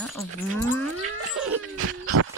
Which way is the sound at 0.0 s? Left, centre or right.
Centre.